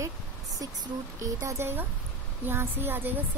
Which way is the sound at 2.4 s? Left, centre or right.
Right.